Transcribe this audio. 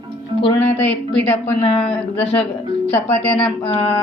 पूर्ण आता हे पीठ आपण जसं चपात्यांना.